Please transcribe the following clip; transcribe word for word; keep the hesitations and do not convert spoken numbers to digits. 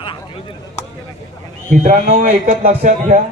मित्रांनो, एकच लक्षात घ्या.